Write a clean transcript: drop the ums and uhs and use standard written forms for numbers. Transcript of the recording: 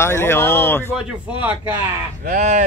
Ai, Leon. Bigode de foca. Véi.